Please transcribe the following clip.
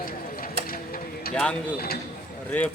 Gang rape.